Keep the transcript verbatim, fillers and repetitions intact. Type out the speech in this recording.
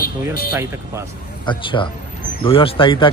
दो हज़ार सताई तक पास। अच्छा, दो हज़ार सताई तक।